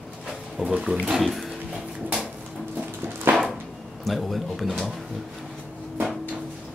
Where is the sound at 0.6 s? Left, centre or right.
Centre.